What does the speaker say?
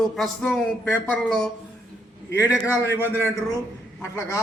ప్రస్తుతం పేపర్లో 7 ఎకరాల నిబంధన అంటారు. అట్లా.